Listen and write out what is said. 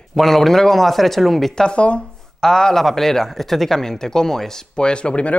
Bueno, lo primero que vamos a hacer es echarle un vistazo a la papelera, estéticamente, ¿cómo es? Pues lo primero